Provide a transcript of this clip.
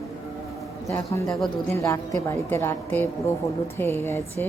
তো এখন দেখো দুদিন রাখতে, বাড়িতে রাখতে পুরো হলুদ হয়ে গেছে।